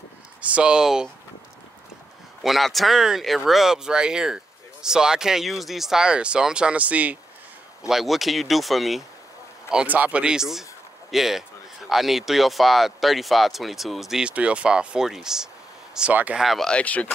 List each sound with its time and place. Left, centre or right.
0.4 s speech: centre
2.4 s speech: centre
7.9 s speech: centre
9.8 s speech: centre
16.1 s speech: centre
16.3 s speech: centre
16.7 s speech: centre